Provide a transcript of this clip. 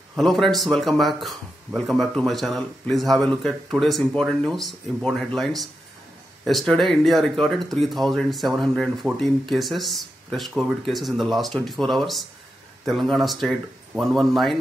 Hello friends, welcome back. Welcome back to my channel. Please have a look at today's important news, important headlines. Yesterday, India recorded 3,714 cases, fresh COVID cases in the last 24 hours. Telangana state 119,